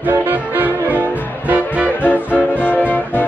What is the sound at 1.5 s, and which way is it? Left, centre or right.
Music, right.